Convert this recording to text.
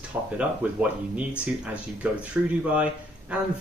Top it up with what you need to as you go through Dubai, and